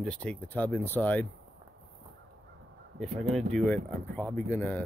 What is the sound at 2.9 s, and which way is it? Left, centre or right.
Speech, centre.